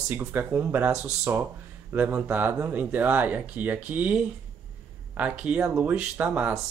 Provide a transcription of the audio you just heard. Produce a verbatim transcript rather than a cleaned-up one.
Consigo ficar com um braço só levantado. Então, ai, aqui, aqui, aqui a luz tá massa.